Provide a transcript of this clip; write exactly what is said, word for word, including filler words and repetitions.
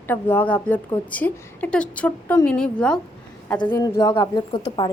একটা blog upload করছি, একটা ছোট্ট মিনি ব্লগ। এতদিন ব্লগ আপলোড করতে পারি।